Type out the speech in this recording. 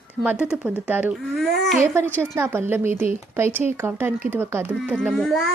మద్దతు పొందుతారు. ఏ పని చేసినా ఆ పనుల మీది పైచేయి కావటానికి ఇది ఒక అద్భుత తరుణము.